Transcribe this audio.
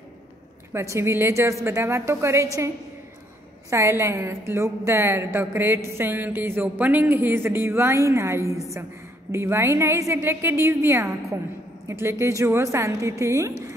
પછી વિલેજર્સ બધા વાતો કરે છે. Silence, look there, the great saint is opening his divine eyes. Divine eyes એટલે કે દિવ્ય આંખો, એટલે કે જુઓ શાંતિથી.